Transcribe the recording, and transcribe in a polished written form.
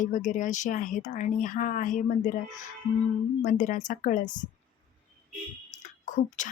वगैरे असे आहेत आणि हा आहे मंदिराचा कळस. खूप छान.